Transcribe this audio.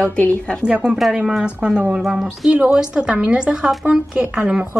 A utilizar. Ya compraré más cuando volvamos. Y luego esto también es de Japón, que a lo mejor